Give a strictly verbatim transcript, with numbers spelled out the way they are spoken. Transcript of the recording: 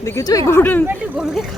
দেখেছো এই গরুটা? গরুকে।